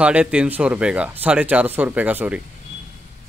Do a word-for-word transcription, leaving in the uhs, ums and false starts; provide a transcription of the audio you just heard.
साढ़े तीन सौ रुपये का, साढ़े चार सौ रुपये का सॉरी।